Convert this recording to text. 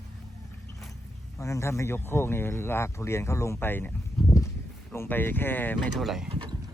เพราะฉะนั้นถ้าไม่ยกโคกนี่รากทุเรียนเขาลงไปเนี่ย ลงไปแค่ไม่เท่าไหร่